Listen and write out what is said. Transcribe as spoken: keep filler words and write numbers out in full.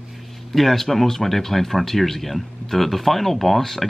Yeah, I spent most of my day playing Frontiers again. The, the final boss, I